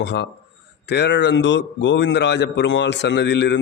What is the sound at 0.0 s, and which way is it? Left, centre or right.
A man's voice, left.